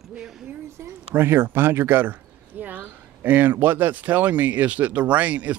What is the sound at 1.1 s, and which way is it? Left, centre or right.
Speech, right.